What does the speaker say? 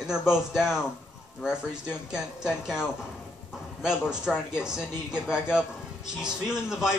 And they're both down. The referee's doing the 10 count. Medlar's trying to get Cindy to get back up. She's feeling the